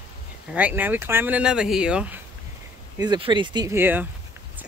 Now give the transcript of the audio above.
All right, now we're climbing another hill. This is a pretty steep hill.